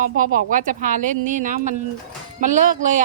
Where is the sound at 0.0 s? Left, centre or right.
Right.